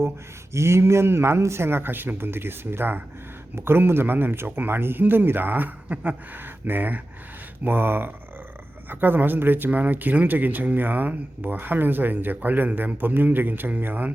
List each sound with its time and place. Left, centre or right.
0.5 s speech: right